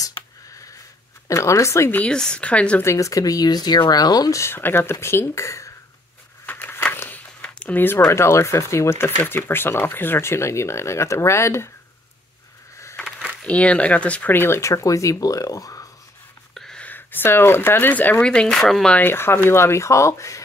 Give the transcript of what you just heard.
And honestly, these kinds of things could be used year-round. I got the pink. And these were $1.50 with the 50% off because they're $2.99. I got the red. And I got this pretty like turquoisey blue. So that is everything from my Hobby Lobby haul.